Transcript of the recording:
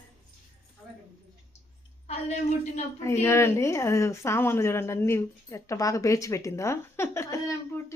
అది నేను పుట్టినప్పుడు. అది చూడండి, అది సామాన్లు చూడండి, అన్నీ ఎట్లా బాగా పేర్చి పెట్టిందో. అది నేను.